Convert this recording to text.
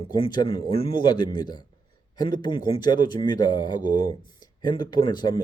공짜는 올무가 됩니다. 핸드폰 공짜로 줍니다 하고 핸드폰을 사면.